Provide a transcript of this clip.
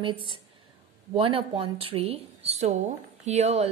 It's 1 upon 3. So here